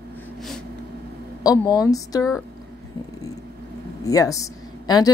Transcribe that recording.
A monster? Yes, and